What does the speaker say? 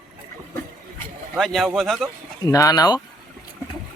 ભાઈ, ન્યા ઊભો થતો. ના ના હો.